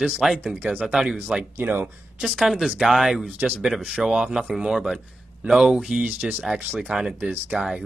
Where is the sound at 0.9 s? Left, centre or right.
Centre.